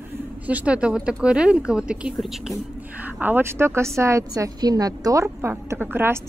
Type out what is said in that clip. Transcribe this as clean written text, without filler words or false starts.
Если что, это вот такой рынок, вот такие крючки. А вот что касается Финаторпа, то как раз